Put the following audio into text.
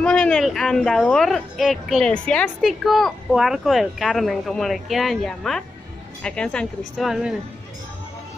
Estamos en el andador eclesiástico o Arco del Carmen, como le quieran llamar, acá en San Cristóbal, miren.